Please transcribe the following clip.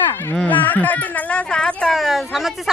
ஆக்காட்டி நல்லா சாப்பிட்டா சமைச்சு.